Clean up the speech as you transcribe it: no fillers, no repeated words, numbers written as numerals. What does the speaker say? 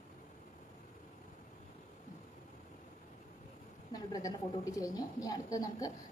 നമ്മൾ ബ്രദറിന്റെ ഫോട്ടോ ഒട്ടിച്ച് കഴിഞ്ഞു. ഇനി അടുത്തത് നമുക്ക്